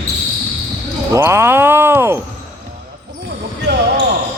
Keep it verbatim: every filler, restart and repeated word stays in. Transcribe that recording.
와우! 몇 개야?